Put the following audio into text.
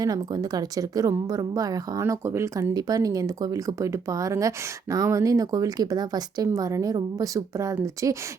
நமக்கு வந்து கிடச்சிருக்கு. ரொம்ப ரொம்ப அழகான கோவில். கண்டிப்பாக நீங்கள் இந்த கோவிலுக்கு போயிட்டு பாருங்கள். நான் வந்து இந்த கோவிலுக்கு இப்போ தான் ஃபஸ்ட் டைம் வரேனே. ரொம்ப சூப்பராக இருந்துச்சு.